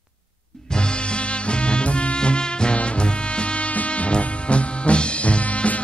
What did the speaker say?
(no speech)